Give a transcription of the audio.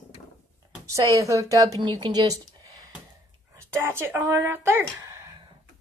Say it hooked up and you can just attach it on right there.